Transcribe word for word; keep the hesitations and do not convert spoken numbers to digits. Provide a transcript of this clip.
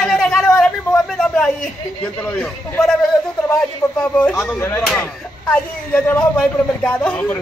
Me regalo ahora mismo, mírame ahí. ¿Quién te lo dio? Un para yo trabajo allí, por favor. ¿A dónde trabajas? Allí, yo trabajo por ahí por el mercado.